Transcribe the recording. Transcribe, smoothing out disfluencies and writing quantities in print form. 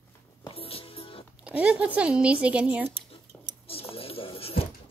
I'm gonna put some music in here.